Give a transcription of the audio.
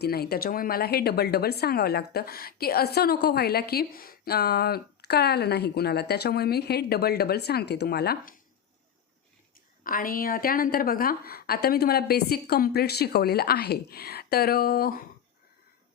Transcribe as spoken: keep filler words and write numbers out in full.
नाही. त्याच्यामुळे मला हे डबल डबल सांगावं लागतं की असं नको व्हायला की कळालं नाही कुणाला, त्याच्यामुळे मी हे डबल डबल सांगते तुम्हाला. आणि त्यानंतर बघा, आता मी तुम्हाला बेसिक कंप्लीट शिकवलेलं आहे. तर.